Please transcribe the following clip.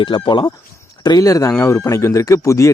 போகலாம். ட்ரெய்லர் தாங்க விற்பனைக்கு வந்திருக்கு. புதிய.